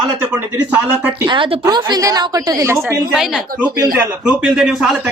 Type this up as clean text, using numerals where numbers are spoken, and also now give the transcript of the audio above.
ಸಾಲ ತಗೊಂಡಿದ್ದೀರಿ, ಸಾಲ ಕಟ್ಟಿ. ಅದು proof ಇಲ್ದೆ ನಾವು ಕಟ್ಟೋದಿಲ್ಲ sir, final. Proof ಇಲ್ದೆ ಅಲ್ಲ, ಪ್ರೂಫ್ ಇಲ್ದೆ ನೀವು ಸಾಲ.